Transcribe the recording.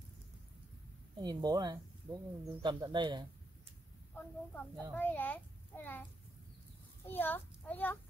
Nhìn bố này, bố cầm tận đây này. Con cũng cầm tận đây đấy. Đây này. Thấy chưa? Thấy chưa?